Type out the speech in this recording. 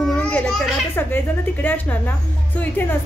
म्हणून गेले, त्यांना आता सगळेजण तिकडे असणार ना, सो इथे.